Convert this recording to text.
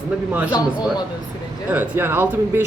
Bir maaşımız var. Zam olmadığı sürece. Evet, yani 6500.